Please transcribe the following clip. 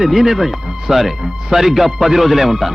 నీ నిర్ణయం. సరే, సరిగ్గా 10 రోజులే ఉంటాను.